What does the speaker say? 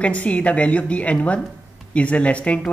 Can see the value of the n1 is less than